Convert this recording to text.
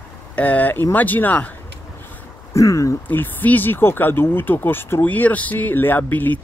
Immagina il fisico che ha dovuto costruirsi, le abilità.